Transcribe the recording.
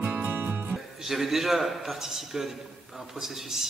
J'avais déjà participé à un processus.